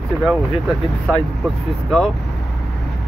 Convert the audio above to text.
Se tiver um jeito aqui de sair do posto fiscal.